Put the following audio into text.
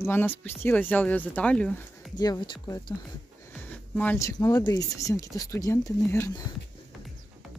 Она спустилась, взял ее за талию, девочку эту. Мальчик, молодые совсем, какие-то студенты, наверное.